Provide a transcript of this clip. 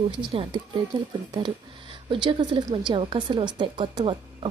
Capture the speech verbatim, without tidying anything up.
ఊహించిన ఆర్థిక ప్రయోజనాలు పొందుతారు. ఉద్యోగస్తులకు మంచి అవకాశాలు వస్తాయి. కొత్త.